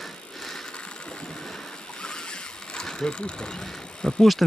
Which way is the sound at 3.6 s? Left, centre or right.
Centre.